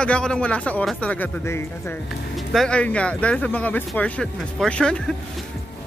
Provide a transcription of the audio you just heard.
Aga ako nang wala sa oras talaga today. Kasi, dahil ayun nga, dahil sa mga misfortune?